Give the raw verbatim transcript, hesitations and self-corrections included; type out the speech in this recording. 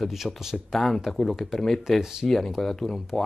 diciotto settanta, quello che permette sia le inquadrature un po'